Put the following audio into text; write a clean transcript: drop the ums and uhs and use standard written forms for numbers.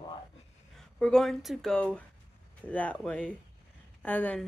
We're going to go that way, and then.